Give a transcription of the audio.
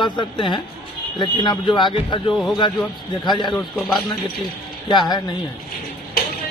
कह सकते हैं, लेकिन अब जो आगे का जो होगा, जो अब देखा जाएगा उसको बाद में कि क्या है नहीं है।